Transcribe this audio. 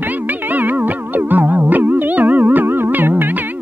(no speech)